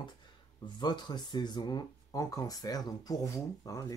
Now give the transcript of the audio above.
Votre saison en cancer, donc pour vous, hein, les